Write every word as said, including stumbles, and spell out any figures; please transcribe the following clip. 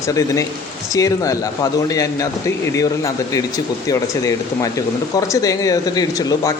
ഇതിന് ചേരുന്നതല്ല. അപ്പോൾ അതുകൊണ്ട് ഞാൻ ഇതിനകത്തിട്ട് ഇടിയുരലിനകത്തിട്ട് ഇടിച്ച് കുത്തി ഉടച്ചത് എടുത്ത് മാറ്റി വെക്കുന്നുണ്ട്. കുറച്ച് തേങ്ങ ചേർത്തിട്ട് ഇടിച്ചുള്ളൂ. ബാക്കി.